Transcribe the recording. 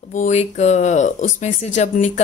वो एक उसमें से जब निकल।